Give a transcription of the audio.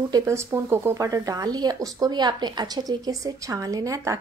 2 tablespoon cocoa powder डाल लिया, उसको भी आपने अच्छे तरीके से छान लेना है।